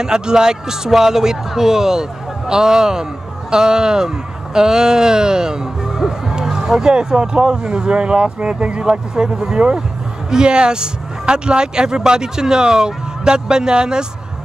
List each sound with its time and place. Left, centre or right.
0.0 s a man's voice: centre